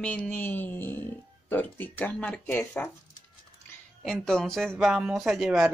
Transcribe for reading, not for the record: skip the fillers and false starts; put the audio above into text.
Mini torticas marquesas. Entonces vamos a llevar